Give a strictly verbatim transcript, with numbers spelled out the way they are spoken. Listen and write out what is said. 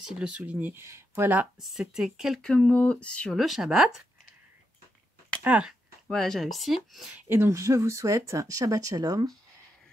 Aussi de le souligner. Voilà, c'était quelques mots sur le Shabbat. Ah, voilà, j'ai réussi. Et donc, je vous souhaite Shabbat Shalom.